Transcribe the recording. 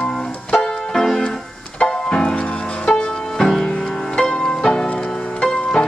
(no speech)